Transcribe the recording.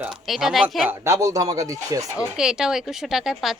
এটা দেখেন। ডাবল ধামাকা দিচ্ছি আজকে। ওকে, এটাও 2100 টাকায় পাচ্ছেন।